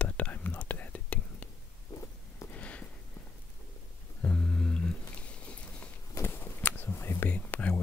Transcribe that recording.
That I'm not editing. So maybe I will.